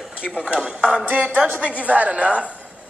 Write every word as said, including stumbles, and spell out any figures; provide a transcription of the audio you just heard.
Keep them coming. Um, dude, don't you think you've had enough?